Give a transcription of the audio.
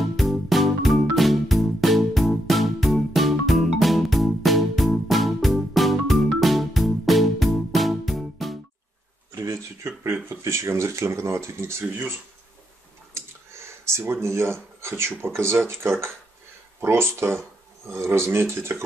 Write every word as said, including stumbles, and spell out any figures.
Привет, YouTube, привет подписчикам, зрителям канала Technics Reviews. Сегодня я хочу показать, как просто разметить.